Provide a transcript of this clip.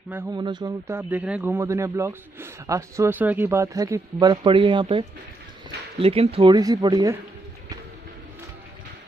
मैं हूं मनोज कुमार गुप्ता, आप देख रहे हैं घूमो दुनिया ब्लॉग्स। आज सुबह सुबह की बात है कि बर्फ़ पड़ी है यहाँ पे, लेकिन थोड़ी सी पड़ी है।